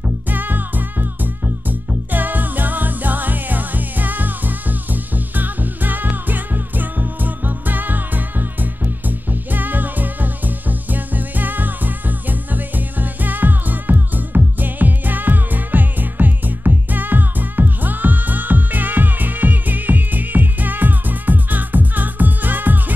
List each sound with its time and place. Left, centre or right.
0.0 s music: right